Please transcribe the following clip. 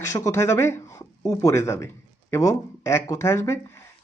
100 কোথায় যাবে? উপরে যাবে। এবং 1 কোথায় আসবে?